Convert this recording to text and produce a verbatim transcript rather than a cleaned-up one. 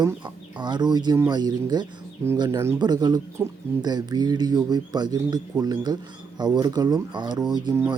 ஆரோக்கியமாக இருங்க. உங்கள் நண்பர்களுக்கும் இந்த வீடியோவை பகிர்ந்து கொள்ளுங்கள். அவர்களும் ஆரோக்கியமாக.